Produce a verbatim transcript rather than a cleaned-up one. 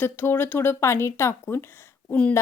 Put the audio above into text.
तर थोडं थोडं पाणी टाकून उंडा.